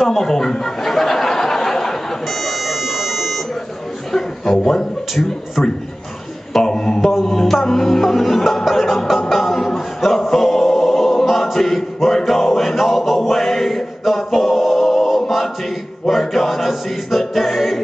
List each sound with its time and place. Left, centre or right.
0.0 s a sound: centre
2.4 s music: centre
4.1 s a man's voice: centre
6.5 s a sound: left
7.0 s music: centre
9.3 s speech: centre
10.3 s music: centre
11.5 s a sound: centre
12.4 s music: centre
15.0 s a capella: centre
16.1 s music: centre
17.3 s a capella: centre